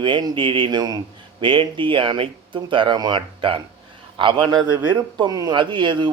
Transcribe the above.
வேண்டிடினும் வேண்டிய அனைத்தும் தரமாட்டான். அவனது விருப்பம் அது எது.